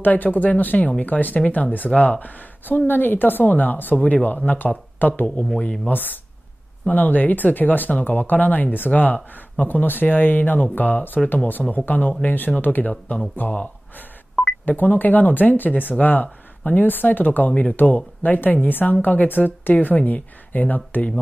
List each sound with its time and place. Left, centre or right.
0.0 s speech: left
2.9 s speech: left
12.9 s speech: centre
13.4 s speech: left